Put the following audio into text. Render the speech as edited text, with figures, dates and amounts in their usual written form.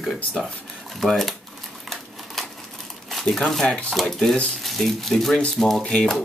Good stuff. But they come packaged like this. They bring small cables.